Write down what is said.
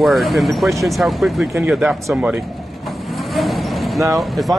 Work, and the question is, how quickly can you adapt somebody? Now, if I